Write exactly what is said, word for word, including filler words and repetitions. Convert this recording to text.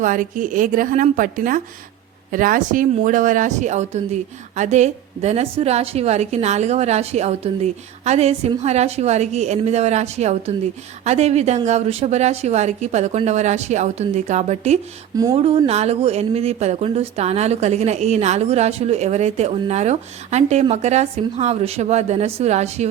వారికి ఏ గ్రహణం పట్టినా రాశి మూడవ రాశి అవుతుంది. అదే ధనస్సు రాశి వారికి నాలుగవ రాశి అవుతుంది. అదే సింహరాశి వారికి ఎనిమిదవ రాశి అవుతుంది. అదేవిధంగా వృషభ రాశి వారికి పదకొండవ రాశి అవుతుంది. కాబట్టి మూడు, నాలుగు, ఎనిమిది, పదకొండు స్థానాలు కలిగిన ఈ నాలుగు రాశులు ఎవరైతే ఉన్నారో, అంటే మకర, సింహ, వృషభ, ధనస్సు రాశి.